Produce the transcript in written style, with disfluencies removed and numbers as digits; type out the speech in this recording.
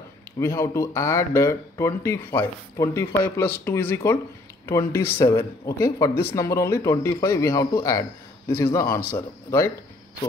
We have to add 25. 25 plus 2 is equal 27. Okay, for this number only 25 we have to add. This is the answer, right? So